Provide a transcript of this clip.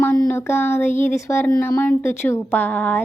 మన్ను కాదు ఇది స్వర్ణమంటూ చూపాలి.